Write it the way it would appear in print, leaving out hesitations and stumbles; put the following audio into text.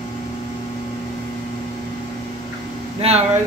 Now,